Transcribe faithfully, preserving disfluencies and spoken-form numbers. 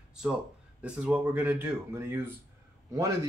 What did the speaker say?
So this is what we're gonna do. I'm gonna use one of these.